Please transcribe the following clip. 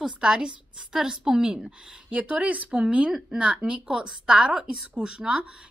Star spomin. Je torej spomin na neko staro izkušnjo,